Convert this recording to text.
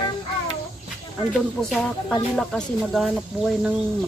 Andun po sa kanila kasi naghahanap buhay ng.